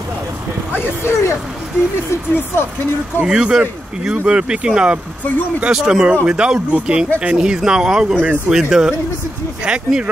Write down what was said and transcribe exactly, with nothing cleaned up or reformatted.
Are you serious? Do you listen to yourself? Can you record what you're Uber, saying? Uber picking up So you want me to customer without booking, and he's now argument with the Hackney.